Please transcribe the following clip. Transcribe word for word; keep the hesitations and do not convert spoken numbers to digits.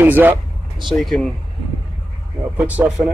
Opens up so you can you know, put stuff in it.